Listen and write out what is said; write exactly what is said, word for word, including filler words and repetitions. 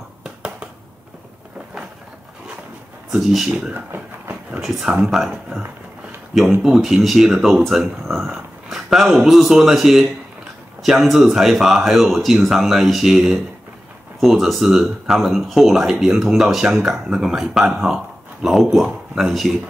自己写的，要去参拜啊，永不停歇的斗争啊！当然，我不是说那些江浙财阀还有晋商那一些，或者是他们后来连通到香港那个买办哈，老广那一些。